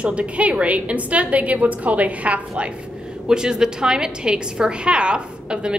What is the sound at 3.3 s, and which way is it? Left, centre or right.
A woman's voice, centre.